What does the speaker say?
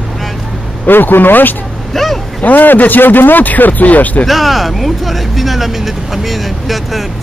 Îl cunoști? Da. A, deci el de mult hărțuiește. Da, multe ori vine la mine după mine, piață.